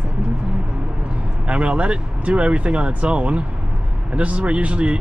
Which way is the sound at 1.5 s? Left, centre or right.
Right.